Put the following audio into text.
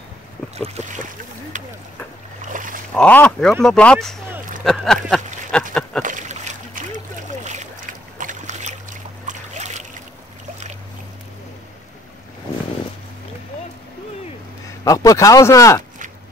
Ah, ich hab noch Platz. Nach Burghausen.